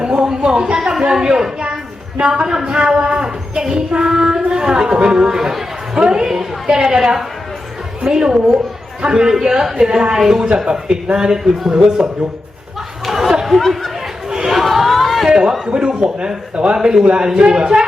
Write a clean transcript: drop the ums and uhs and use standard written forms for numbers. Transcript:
งงงง ดิฉันจำได้ งงอยู่ ยัง น้องเขาทำท่าว่าอย่างนี้ค่ะ นี่ผมไม่รู้จริงอะ เฮ้ย เดี๋ยวเดี๋ยวเดี๋ยวไม่รู้ทำงานเยอะหรืออะไร ดูจากแบบปิดหน้านี่คือคุณนึกว่าสนยุค แต่ว่าคือไม่ดูผมนะ แต่ว่าไม่รู้ละอันนี้ไม่รู้ละ ช่วยช่วย